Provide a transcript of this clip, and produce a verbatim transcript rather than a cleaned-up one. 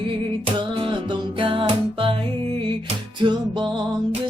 เธอต้องการไป เธอบอกว่า